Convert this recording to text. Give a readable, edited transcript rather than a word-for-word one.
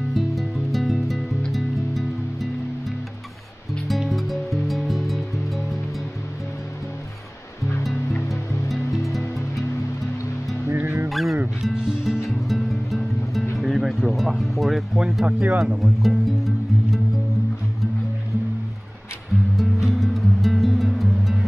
竜宮淵。あ、これ、ここに滝があるんだ、もう一個。